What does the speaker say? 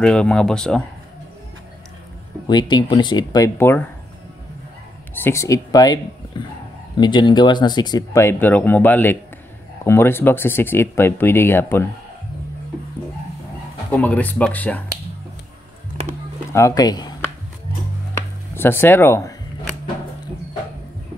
Mga boss, oh. Waiting po ni si 854. 685. Medyo gawas na 685, pero kung mabalik, kung mo back si 685, pwede gihapon. Kung mag-back siya. Okay. Sa 0.